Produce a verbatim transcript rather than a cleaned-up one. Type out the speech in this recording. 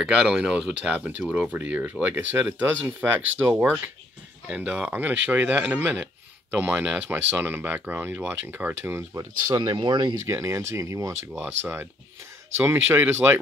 God only knows what's happened to it over the years. But like I said, it does in fact still work, and uh, I'm gonna show you that in a minute. Don't mind that, that's my son in the background. He's watching cartoons, but it's Sunday morning. He's getting antsy and he wants to go outside. So let me show you this light.